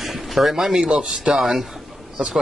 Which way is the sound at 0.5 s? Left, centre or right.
Centre.